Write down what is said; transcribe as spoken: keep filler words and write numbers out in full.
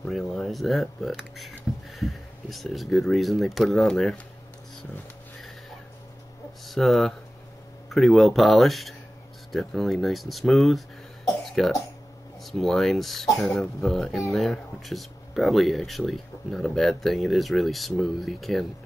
Realize that, but I guess there's a good reason they put it on there. So it's uh, pretty well polished. It's definitely nice and smooth. It's got some lines kind of uh, in there, which is probably actually not a bad thing. It is really smooth. You can